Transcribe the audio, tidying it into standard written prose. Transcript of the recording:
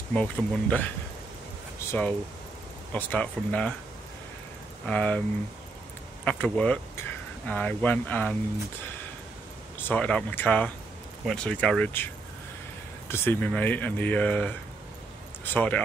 Most of Monday, so I'll start from there. After work, I went and sorted out my car, went to the garage to see my mate, and he sorted it.